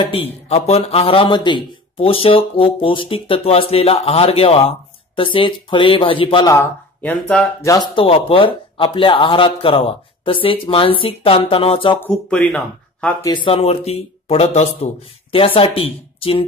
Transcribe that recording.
आपण आहारामध्ये पोषक व पौष्टिक तत्व असलेला आहार घ्यावा, तसेच फळे भाजीपाला यांचा जास्त वापर आपल्या आहारात करावा. तसेच मानसिक ताणतणावाचा खूप परिणाम हा केसांवरती पडत असतो, त्यासाठी चिंता.